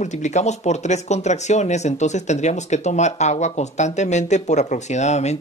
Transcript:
Multiplicamos por 3 contracciones, entonces tendríamos que tomar agua constantemente por aproximadamente